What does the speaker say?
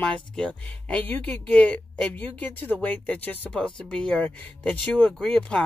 My scale, and you could get, if you get to the weight that you're supposed to be or that you agree upon.